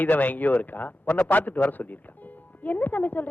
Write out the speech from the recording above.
இவன் எங்கேயோ இருக்கான், உன்னை பார்த்துட்டு வர சொல்லியிருக்கான். என்ன சாமி சொல்றீங்க?